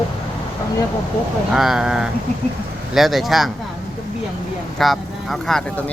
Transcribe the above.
ต้องเรียกว่าปุ๊กเลยนะ แล้วแต่ช่าง มันจะเบี่ยงเบี่ยง ครับ เอาคาดในตรงนี้